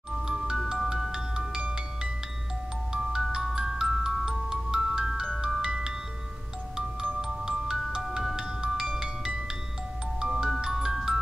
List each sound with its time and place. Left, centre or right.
0.3 s music: centre
0.7 s glockenspiel: centre
2.9 s music: centre
5.4 s glockenspiel: centre
7.2 s music: centre